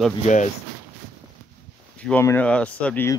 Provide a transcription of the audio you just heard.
Love you guys. If you want me to sub to you.